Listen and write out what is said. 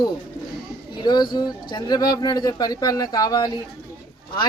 ఈరోజు చంద్రబాబు నాయుడు గారి పరిపాలన కావాలి.